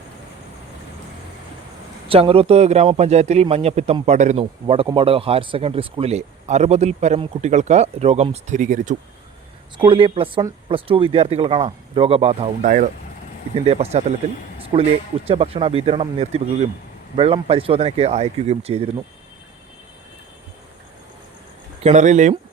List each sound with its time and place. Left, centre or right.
2.0 s a man's voice: right
9.7 s a man's voice: right
14.6 s a sound: right
15.3 s a man's voice: right
21.8 s a man's voice: right